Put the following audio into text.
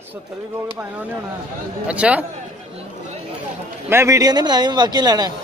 70 भी कहोगे भाई नहीं होना। अच्छा, मैं वीडियो नहीं बनानी, मैं वाकई लेना है।